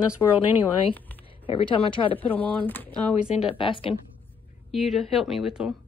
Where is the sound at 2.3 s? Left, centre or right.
Centre.